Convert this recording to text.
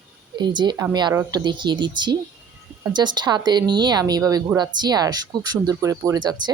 এই যে আমি আরও একটা দেখিয়ে দিচ্ছি, জাস্ট হাতে নিয়ে আমি এভাবে ঘোরাচ্ছি আর খুব সুন্দর করে পড়ে যাচ্ছে।